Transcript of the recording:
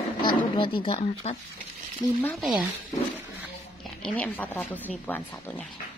1, 2, 3, 4, 5 apa ya? Ya, ini 400 ribuan satunya.